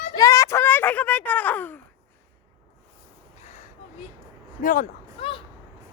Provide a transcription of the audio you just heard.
야, 내가 전화할 테니까 빨리 따라가. 내려간다.